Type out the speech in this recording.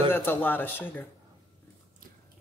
That's a lot of sugar.